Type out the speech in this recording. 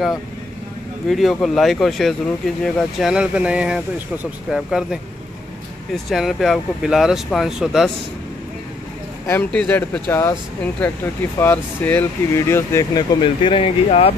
Video को like और share ज़रूर कीजिएगा। चैनल पे नए हैं तो इसको सब्सक्राइब कर दें। इस चैनल पे आपको बेलारूस 510, MTZ 50 इन ट्रैक्टर की फार सेल की वीडियोस देखने को मिलती रहेंगी। आप।